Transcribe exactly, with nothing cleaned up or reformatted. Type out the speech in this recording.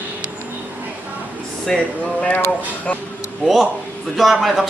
เสร็จแล้วครับโหสุดยอดมากครับ